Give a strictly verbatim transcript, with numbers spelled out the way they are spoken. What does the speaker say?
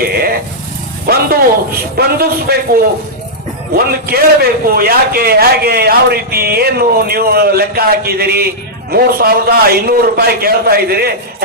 ಬಂದು ಸ್ಪಂದಿಸಬೇಕು, ಒಂದು ಕೇಳಬೇಕು, ಯಾಕೆ, ಹೇಗೆ, ಯಾವ ರೀತಿ, ಏನು ನೀವು ಲೆಕ್ಕ ಹಾಕಿದಿರಿ, ಮೂರ್ ಸಾವಿರದ ಐನೂರು ರೂಪಾಯಿ ಕೇಳ್ತಾ ಇದ್ದೀರಿ.